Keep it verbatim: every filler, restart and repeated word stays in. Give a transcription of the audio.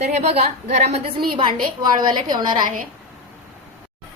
तर हे बघा, घरामध्येच मी ही भांडे वाळवायला ठेवणार आहे.